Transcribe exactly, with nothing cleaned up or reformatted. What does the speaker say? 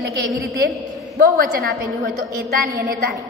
એટલે કે એવી રીતે બહુવચન આપેલું હોય તો એતાની અને તાની.